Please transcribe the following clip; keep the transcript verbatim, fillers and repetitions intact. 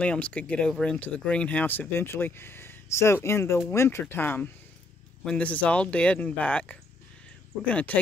Limbs could get over into the greenhouse eventually. So in the winter time, when this is all dead and back, we're gonna take